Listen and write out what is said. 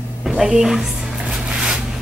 Leggings.